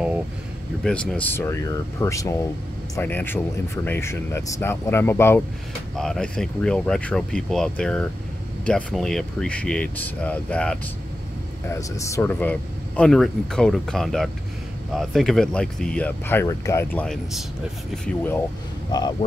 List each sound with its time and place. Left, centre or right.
0.8 s speech: centre